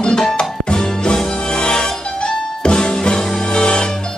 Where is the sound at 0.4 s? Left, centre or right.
Left.